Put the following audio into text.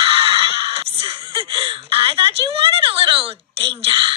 I thought you wanted a little danger.